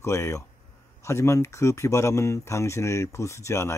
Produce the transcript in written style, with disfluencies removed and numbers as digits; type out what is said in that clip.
거예요. 하지만 그 비바람은 당신을 부수지 않아요.